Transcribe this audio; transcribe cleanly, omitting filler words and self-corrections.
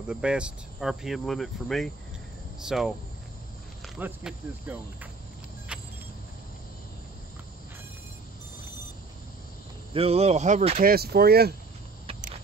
The best RPM limit for me. So let's get this going. Do a little hover test for you.